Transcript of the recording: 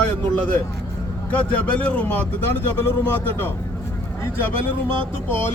എന്നുള്ളത് ജബൽ റുമാത്ത്, ഇതാണ് ജബൽ റുമാത്ത് കേട്ടോ. ഈ ജബൽ റുമാത്ത് പോലെ.